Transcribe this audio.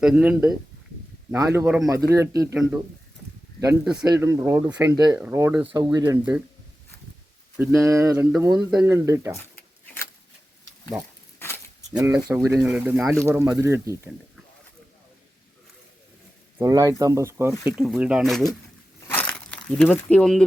തെങ്ങുണ്ട്. നാല് പുറം മതിൽ കെട്ടിയിട്ടുണ്ട്. രണ്ട് സൈഡും road front road സൗകര്യമുണ്ട്. പിന്നെ രണ്ട് മൂന്ന് തെങ്ങുണ്ട് കേട്ടോ. ഇതാ നല്ല സൗകര്യങ്ങളുണ്ട്. നാല് പുറം മതിൽ കെട്ടിയിട്ടുണ്ട്. 950 സ്ക്വയർ ഫീറ്റ് വീടാണിത്. 21.